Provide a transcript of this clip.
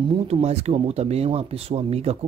Muito mais que o amor também é uma pessoa amiga.